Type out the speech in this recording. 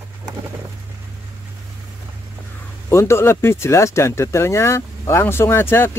Untuk lebih jelas dan detailnya, langsung aja